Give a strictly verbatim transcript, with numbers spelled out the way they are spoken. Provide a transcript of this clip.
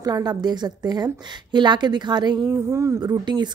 Plant आप देख सकते हैं, हिला के दिखा रही हूँ, रूटिंग।